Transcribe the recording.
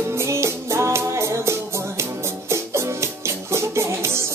Mean I am the one who dance.